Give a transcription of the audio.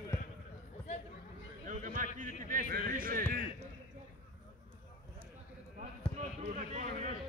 Evo ga Maki, ide ti desno, više.